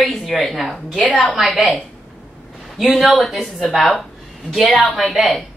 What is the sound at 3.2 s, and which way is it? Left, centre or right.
Speech, centre.